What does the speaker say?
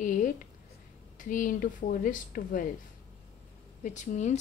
8, 3 into 4 is 12, which means